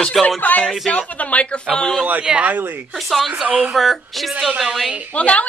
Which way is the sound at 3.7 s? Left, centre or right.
Centre.